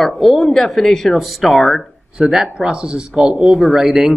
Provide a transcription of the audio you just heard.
Our own definition of start. So that process is called overriding.